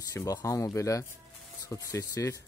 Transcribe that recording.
Bax, hamı belə çıxıb seçir.